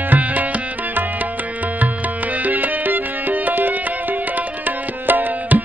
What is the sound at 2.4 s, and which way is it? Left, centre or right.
Music, right.